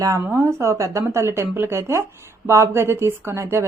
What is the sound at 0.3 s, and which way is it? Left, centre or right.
A woman's voice, right.